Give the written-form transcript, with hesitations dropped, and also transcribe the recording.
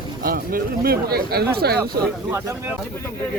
మీరు చూస్తా.